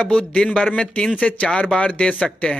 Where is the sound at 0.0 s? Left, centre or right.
Left.